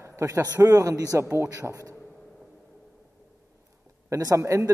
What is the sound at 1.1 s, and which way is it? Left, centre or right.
Speech, right.